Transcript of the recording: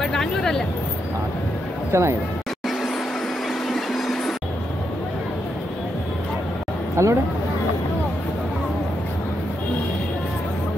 ಬ್ಯಾಂಗ್ಳೂರಲ್ಲೇ. ಚೆನ್ನಾಗಿದೆ. ಅಲ್ಲಿ ನೋಡಿ.